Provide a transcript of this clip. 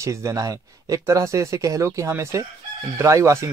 छींच देना है। एक तरह से ऐसे कह लो कि हम इसे ड्राई वॉशिंग।